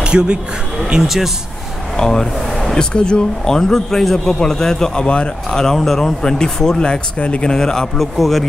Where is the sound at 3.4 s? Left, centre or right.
Centre.